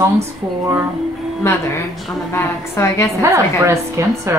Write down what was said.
Songs for Mother on the back. So I guess it's like a breast cancer.